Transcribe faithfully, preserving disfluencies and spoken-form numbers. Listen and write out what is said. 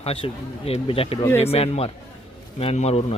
हा श- हे जॅकेट बघा, हे म्यानमार म्यानमारवरून.